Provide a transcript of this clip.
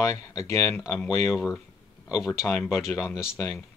Again, I'm way over time budget on this thing.